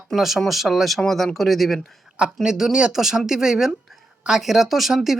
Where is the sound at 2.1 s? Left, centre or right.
Centre.